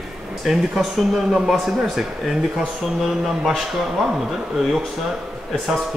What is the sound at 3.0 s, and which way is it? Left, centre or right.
Speech, centre.